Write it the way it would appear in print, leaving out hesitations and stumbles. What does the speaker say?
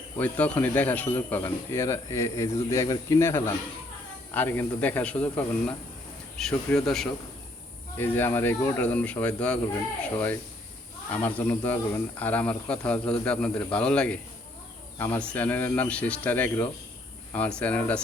ওই তখনই দেখার সুযোগ পাবেন। এই যদি একবার কিনে ফেলান আর কিন্তু দেখার সুযোগ পাবেন না। সুপ্রিয় দর্শক, এই যে আমার এই গরুটার জন্য সবাই দোয়া করবেন, সবাই আমার জন্য দোয়া করবেন। আর আমার কথাবার্তা যদি আপনাদের ভালো লাগে, আমার চ্যানেলের নাম সিস্টার এগ্রো, আমার চ্যানেলটা।